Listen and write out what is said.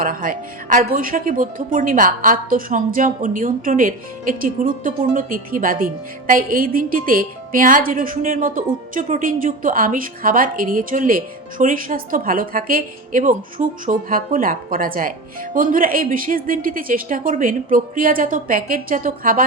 করা হয়। আর বৈশাখী বৌদ্ধ পূর্ণিমা আত্মসংযম ও নিয়ন্ত্রণের একটি গুরুত্বপূর্ণ তিথি বা দিন। তাই এই দিনটিতে পেঁয়াজ রসুনের মতো উচ্চ প্রোটিনযুক্ত আমিষ খাবার এড়িয়ে চললে শরীর স্বাস্থ্য ভালো থাকে এবং সুখ সৌভাগ্য লাভ করা যায়। বন্ধুরা, এই বিশেষ দিনটিতে চেষ্টা করবেন প্রক্রিয়াজাত প্যাকেটজাত খাবার।